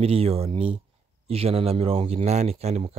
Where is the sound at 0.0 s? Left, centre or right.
Right.